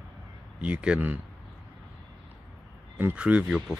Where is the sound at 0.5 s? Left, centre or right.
Centre.